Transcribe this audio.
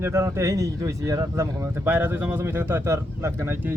কারণে এই রয়েছি আর বাইরে যদি জমা জমি থাকে তো আর লাগবে না।